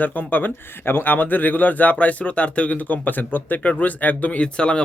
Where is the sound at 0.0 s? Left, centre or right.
Left.